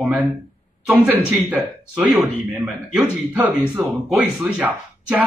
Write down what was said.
我们中正区的所有里民们，尤其特别是我们国语实小家。